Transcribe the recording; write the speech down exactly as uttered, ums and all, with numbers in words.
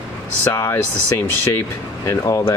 size, the same shape, and all that.